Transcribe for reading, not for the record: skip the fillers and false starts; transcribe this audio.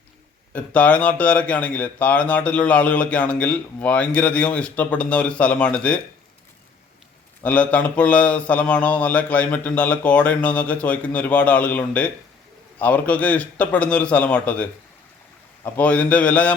താഴ്നാട്ടുകാരൊക്കെ ആണെങ്കിൽ, താഴ്നാട്ടിലുള്ള ആളുകളൊക്കെ ആണെങ്കിൽ ഭയങ്കരധികം ഇഷ്ടപ്പെടുന്ന ഒരു സ്ഥലമാണിത്. നല്ല തണുപ്പുള്ള സ്ഥലമാണോ, നല്ല ക്ലൈമറ്റ് ഉണ്ടോ, നല്ല കോടയുണ്ടോ എന്നൊക്കെ ചോദിക്കുന്ന ഒരുപാട് ആളുകളുണ്ട്. അവർക്കൊക്കെ ഇഷ്ടപ്പെടുന്ന ഒരു സ്ഥലമാട്ടോ ഇത്. അപ്പോൾ ഇതിന്റെ വില ഞാൻ